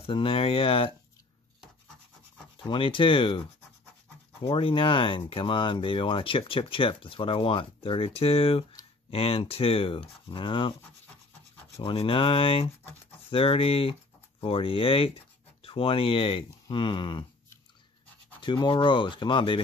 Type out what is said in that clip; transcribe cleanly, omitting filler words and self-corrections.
Nothing there yet. 22. 49. Come on, baby. I want a chip, chip, chip. That's what I want. 32 and 2. No. 29, 30, 48, 28. Two more rows. Come on, baby.